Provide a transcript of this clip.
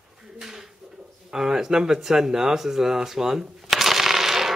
Alright, it's number 10 now. This is the last one.